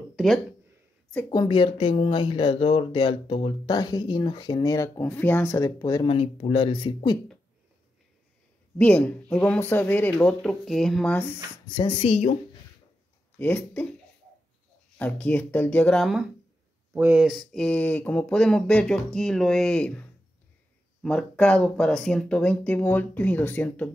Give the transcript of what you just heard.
Triac se convierte en un aislador de alto voltaje y nos genera confianza de poder manipular el circuito. Bien, hoy vamos a ver el otro que es más sencillo. Este, aquí está el diagrama. Pues como podemos ver, yo aquí lo he marcado para 120 voltios y 220.